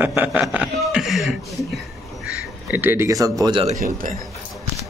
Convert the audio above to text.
ये टेडी के साथ बहुत ज़्यादा खेलता है।